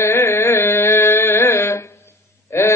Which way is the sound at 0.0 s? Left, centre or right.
Left.